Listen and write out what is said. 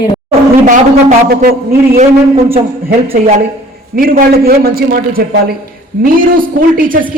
మీ బాబుకో పాపకో మీరు ఏమేమి కొంచెం హెల్ప్ చేయాలి, మీరు వాళ్ళకి ఏ మంచి మాటలు చెప్పాలి, మీరు స్కూల్ టీచర్స్కి.